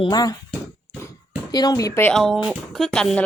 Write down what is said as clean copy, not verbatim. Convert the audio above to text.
มา ที่น้องบีไปเอาคือกันนั่น